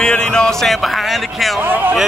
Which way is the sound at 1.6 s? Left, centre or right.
Right.